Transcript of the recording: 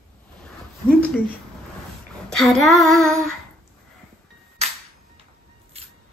Niedlich. Tada!